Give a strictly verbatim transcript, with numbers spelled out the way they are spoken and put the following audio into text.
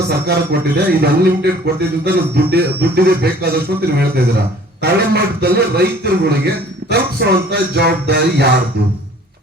ಸರ್ಕಾರ ಕೊಟ್ಟಿದೆ, ಇದು ಅನ್ಲಿಮಿಟೆಡ್ ಕೊಟ್ಟಿದ್ರಿಂದ ದುಡ್ಡಿ ದುಡ್ಡಿದೆ ಬೇಕಾದಷ್ಟು ಅಂತ ನೀವು ಹೇಳ್ತಾ ಇದ್ದೀರಾ. ತಳಮಟ್ಟದಲ್ಲಿ ರೈತರುಗಳಿಗೆ ತಲುಪಿಸುವಂತ ಜವಾಬ್ದಾರಿ ಯಾರ್ದು?